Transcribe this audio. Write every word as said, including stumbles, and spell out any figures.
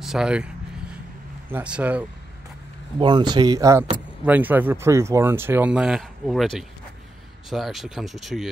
So that's a warranty, uh, Range Rover approved warranty on there already. So that actually comes with two years.